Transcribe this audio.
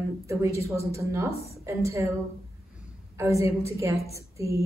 The wages wasn't enough until I was able to get the